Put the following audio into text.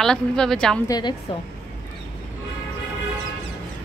আলাপ কিভাবে জাম দিয়ে দেখছো?